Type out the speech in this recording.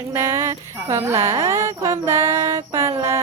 นะ ความรักความรักปลาลา